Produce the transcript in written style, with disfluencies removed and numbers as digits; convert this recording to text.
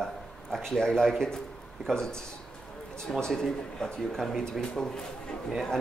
Actually, I like it because it's small city, but you can meet people.